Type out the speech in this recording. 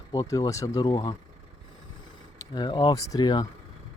Платилася дорога. Австрія.